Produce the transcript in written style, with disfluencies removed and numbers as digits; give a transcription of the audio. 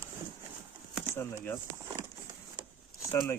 Sen de gel. Sen de.